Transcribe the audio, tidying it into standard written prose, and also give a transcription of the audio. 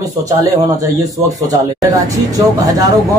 में शौचालय होना चाहिए, स्वच्छ शौचालय। गाछी चौक हजारों गांव।